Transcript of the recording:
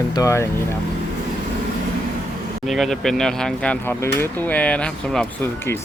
เป็นตัวอย่างนี้นะครับ นี่ก็จะเป็นแนวทางการถอดรื้อตู้แอร์นะครับสำหรับ Suzuki.